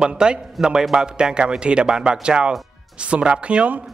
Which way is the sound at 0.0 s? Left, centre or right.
Centre.